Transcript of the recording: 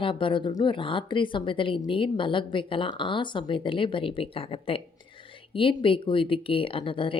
ಬರೆದ್ರೂ ರಾತ್ರಿ ಸಮಯದಲ್ಲಿ ಇನ್ನೇನು ಮಲಗಬೇಕಲ್ಲ, ಆ ಸಮಯದಲ್ಲೇ ಬರಿಬೇಕಾಗತ್ತೆ. ಏನು ಬೇಕು ಇದಕ್ಕೆ ಅನ್ನೋದಾದರೆ.